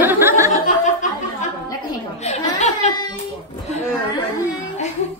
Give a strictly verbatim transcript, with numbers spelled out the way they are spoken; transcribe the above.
แล้วก็เห็น